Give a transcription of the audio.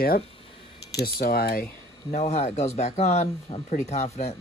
Just so I know how it goes back on. I'm pretty confident.